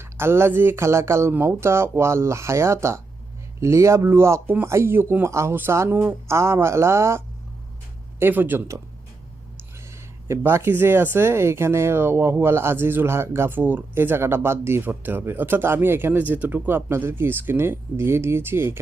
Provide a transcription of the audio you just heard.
আল্লাজি খালাকাল মাউতা ওয়াল হায়াতা লিয়াবলুয়াকুম আইয়ুকুম আহসানু আমালা, এই পর্যন্ত। বাকি যে আছে এখানে ওয়াহুয়াল আজিজুল গাফুর, এই জায়গাটা বাদ দিয়ে পড়তে হবে। অর্থাৎ আমি এখানে যেতটুকু আপনাদেরকে স্ক্রিনে দিয়ে দিয়েছি।